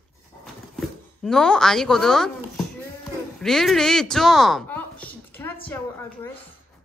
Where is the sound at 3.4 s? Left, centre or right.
Centre.